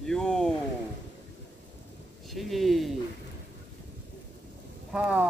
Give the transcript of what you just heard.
6, 7, 8.